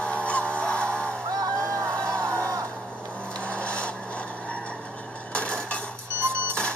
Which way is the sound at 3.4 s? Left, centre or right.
Left.